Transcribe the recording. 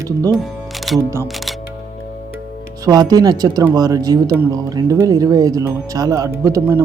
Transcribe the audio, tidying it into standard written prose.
చూద్దాం. స్వాతి నక్షత్రం వారు జీవితంలో 2025లో చాలా అద్భుతమైన.